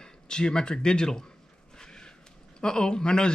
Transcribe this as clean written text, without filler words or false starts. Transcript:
Geometric Digital. Uh-oh, my nose